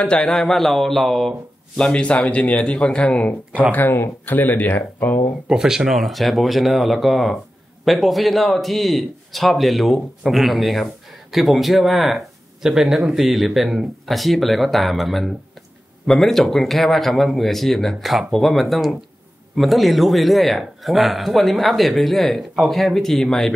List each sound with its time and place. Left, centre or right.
0.0 s a man's voice: centre
1.8 s a man's voice: centre
3.7 s speech: left
5.5 s a man's voice: centre